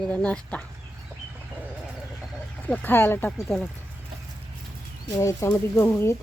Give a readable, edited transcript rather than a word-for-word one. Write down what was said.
बघा नाश्ता. त्याला खायला टाकू त्याला. याच्यामध्ये गहू आहेत.